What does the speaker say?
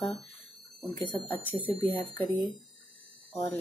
उनके साथ अच्छे से बिहेव करिए और।